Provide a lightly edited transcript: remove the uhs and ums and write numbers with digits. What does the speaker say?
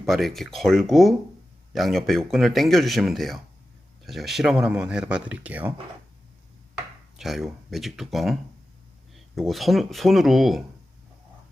이빨에 이렇게 걸고 양옆에 요 끈을 당겨 주시면 돼요. 자, 제가 실험을 한번 해봐 드릴게요. 자, 요 매직 뚜껑 요거 손으로.